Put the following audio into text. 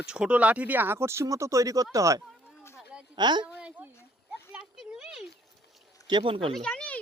ছোট লাঠি দিয়ে আকর্ষী মতো তৈরি করতে হয়। হ্যাঁ, কে ফোন করলো?